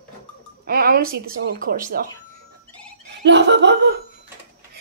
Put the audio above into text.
I want to see this old course though. Lava bubble.